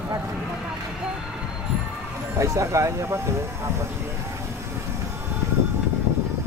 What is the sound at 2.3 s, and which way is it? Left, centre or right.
Speech, right.